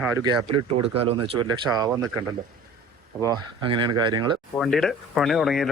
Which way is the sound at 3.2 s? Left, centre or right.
Centre.